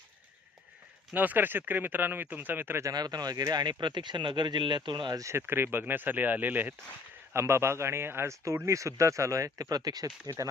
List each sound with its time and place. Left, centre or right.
1.1 s speech: right
2.8 s speech: right
5.4 s speech: right
7.3 s speech: right
10.2 s speech: right